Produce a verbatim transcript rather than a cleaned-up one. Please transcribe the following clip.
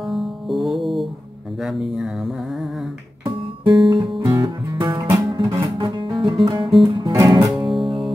Oh, da minha amada.